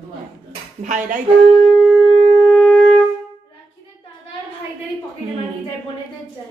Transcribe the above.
ভাইরাই দেয়। রাখিদের দাদার ভাইদেরই পকেটে বানিয়ে যায়, বোনেদের যায়।